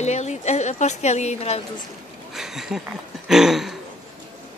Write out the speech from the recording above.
Olha ali, aposto que é ali a entrada do zoo.